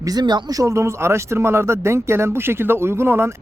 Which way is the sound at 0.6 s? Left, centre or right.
Right.